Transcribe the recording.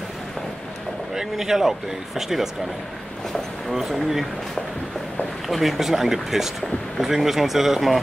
War irgendwie nicht erlaubt, ey. Ich verstehe das gar nicht. Also das ist irgendwie, da bin ich ein bisschen angepisst. Deswegen müssen wir uns jetzt erstmal.